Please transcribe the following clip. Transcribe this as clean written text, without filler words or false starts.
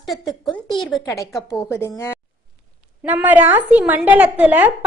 கஷ்டத்துக்கும் தீர்வு கிடைக்க போகுதுங்க. நம்ம ராசி மண்டலத்துல.